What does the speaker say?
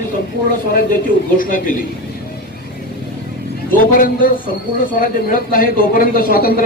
संपूर्ण स्वराज्याची उद्घोषणा केली. जोपर्यंत संपूर्ण स्वराज्य मिळत नाही, तोपर्यंत स्वातंत्र्य.